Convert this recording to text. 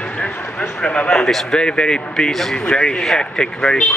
On this very, very busy, very hectic, very